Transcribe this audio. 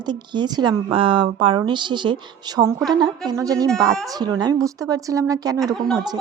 গিয়েছিলাম পারণের শেষে শঙ্খটা না কেন জানি বাজছিল না, আমি বুঝতে পারছিলাম না কেন এরকম হচ্ছে।